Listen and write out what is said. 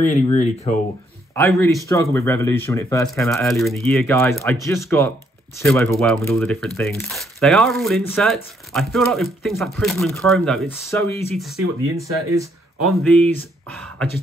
Really, really cool. I really struggled with Revolution when it first came out earlier in the year, guys. I just got too overwhelmed with all the different things. They are all inserts. I feel like with things like Prizm and Chrome, though, it's so easy to see what the insert is. On these, I just